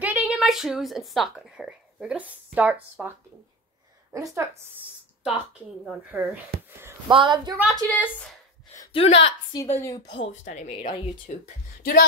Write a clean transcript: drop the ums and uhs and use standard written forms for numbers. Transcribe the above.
Getting in my shoes and stalk on her. We're gonna start stalking. I'm gonna start stalking on her. Mom, if you're watching this, do not see the new post that I made on YouTube. Do not.